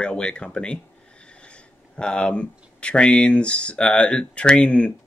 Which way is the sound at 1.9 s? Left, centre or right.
Centre.